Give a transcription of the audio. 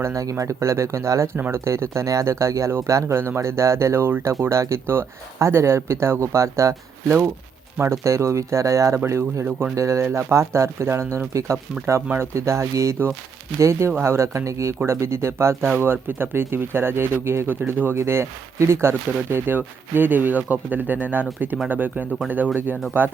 ಅವಳನ್ನಾಗಿ ಮಾಡಿಕೊಳ್ಳಬೇಕು ಎಂದು ಆಲೋಚನೆ ಮಾಡುತ್ತಾ ಇರುತ್ತಾನೆ. ಅದಕ್ಕಾಗಿ ಹಲವು ಪ್ಲಾನ್ಗಳನ್ನು ಮಾಡಿದ್ದ. ಅದೆಲ್ಲವೂ ಉಲ್ಟಾ ಕೂಡ ಆಗಿತ್ತು. ಆದರೆ ಅರ್ಪಿತಾ ಹಾಗೂ ಪಾರ್ಥ ಲವ್ ಮಾಡುತ್ತಾ ಇರುವ ವಿಚಾರ ಯಾರ ಬಳಿಯೂ ಹೇಳಿಕೊಂಡಿರಲಿಲ್ಲ. ಪಾರ್ಥ ಅರ್ಪಿತಾಳನ್ನು ಪಿಕಪ್ ಡ್ರಾಪ್ ಮಾಡುತ್ತಿದ್ದ. ಹಾಗೆಯೇ ಇದು ಜಯದೇವ್ ಅವರ ಕಣ್ಣಿಗೆ ಕೂಡ ಬಿದ್ದಿದೆ. ಪಾರ್ಥ ಹಾಗೂ ಅರ್ಪಿತಾ ಪ್ರೀತಿ ವಿಚಾರ ಜಯದೇವ್ಗೆ ಹೇಗೋ ತಿಳಿದು ಹೋಗಿದೆ. ಕಿಡಿಕಾರುತ್ತಿರುವ ಜಯದೇವ್. ಜಯದೇವ್ ಈಗ ಕೋಪದಲ್ಲಿದ್ದಾನೆ. ನಾನು ಪ್ರೀತಿ ಮಾಡಬೇಕು ಎಂದುಕೊಂಡಿದ್ದ ಹುಡುಗಿಯನ್ನು ಪಾರ್ಥ.